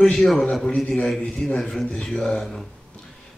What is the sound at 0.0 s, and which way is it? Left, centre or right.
Speech, centre.